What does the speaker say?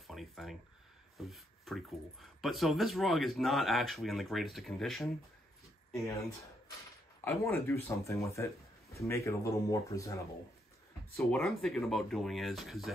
Funny thing. It was pretty cool. But so this rug is not actually in the greatest of condition, and I want to do something with it to make it a little more presentable. So what I'm thinking about doing is, because it